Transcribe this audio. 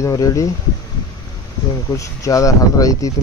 Ready, कुछ ज़्यादा हल रही थी तो।